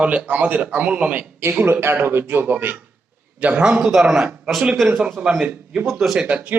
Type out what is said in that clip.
তাহলে আমাদের আমলনামায় এগুলো অ্যাড হবে, যোগ হবে। যা ভ্রান্ত ধারণা রাসূল করিম সাল্লাল্লাহু আলাইহি ওয়াসাল্লামের জীবদ্দশায় তা ছিল।